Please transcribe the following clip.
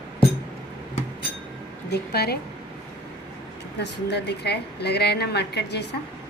देख पा रहे हैं कितना सुंदर दिख रहा है, लग रहा है ना मार्केट जैसा।